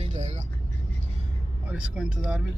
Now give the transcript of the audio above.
ही जाएगा और इसको इंतज़ार भी।